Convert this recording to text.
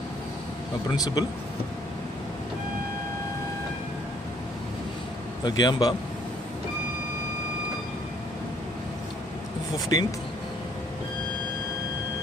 Principal Gamba. 15th.